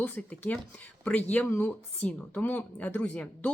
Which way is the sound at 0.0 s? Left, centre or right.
Left.